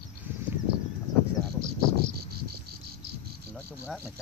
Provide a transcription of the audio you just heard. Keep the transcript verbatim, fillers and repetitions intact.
Hợp tác xã của mình. Nói chung ớt này.